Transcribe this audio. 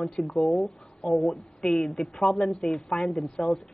To go or the problems they find themselves.